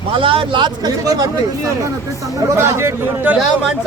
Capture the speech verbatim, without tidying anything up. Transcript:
मला लाज कशाची वाटते? हे बघा, या माणसा.